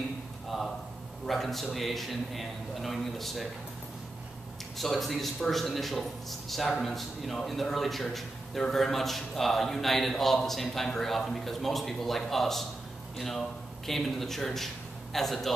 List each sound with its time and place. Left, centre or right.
0.5 s a sound: centre
1.2 s a man's voice: centre
4.7 s a man's voice: centre